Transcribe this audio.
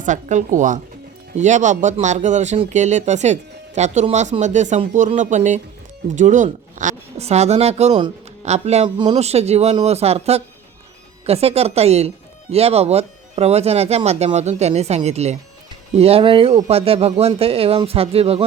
अक्कलकुवा याबाबत मार्गदर्शन केले. तसेच चातुर्मासमध्ये संपूर्णपणे जुळून साधना करून आपल्या मनुष्य जीवन व सार्थक कसे करता येईल याबाबत प्रवचनाच्या माध्यमातून त्यांनी सांगितले. यावेळी उपाध्याय भगवंत एवं साध्वी भगवंत.